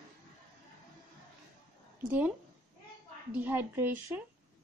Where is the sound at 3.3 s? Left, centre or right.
Centre.